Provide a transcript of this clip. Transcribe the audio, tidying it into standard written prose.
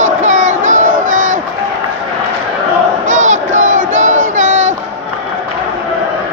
Cardona! Bill Cardona!